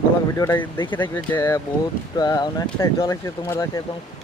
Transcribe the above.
Blog ভিডিওটা দেখে থাকবে যে বহুত অনেকটাই জল এসেছে, তোমাদেরকে একদম।